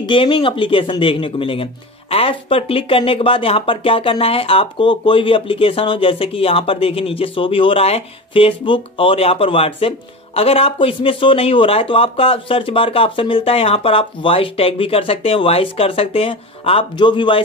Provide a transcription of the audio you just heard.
Gaming application देखने को मिलेंगे। ऐप्स पर क्लिक करने के बाद यहाँ पर क्या करना है, आपको कोई भी एप्लीकेशन हो, जैसे कि यहाँ पर देखिए नीचे शो भी हो रहा है फेसबुक और यहाँ पर व्हाट्सएप। अगर आपको इसमें शो नहीं हो रहा है तो आपका सर्च बार का ऑप्शन मिलता है, यहाँ पर आप वॉइस टैग भी कर सकते हैं, वॉइस कर सकते हैं, आप जो भी वॉइस।